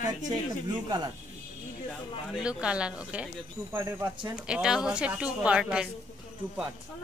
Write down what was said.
হচ্ছে একটা blue colour. Blue colour, okay. Two পার্টের পাচ্ছেন। এটা হচ্ছে টু পার্টের। Two part.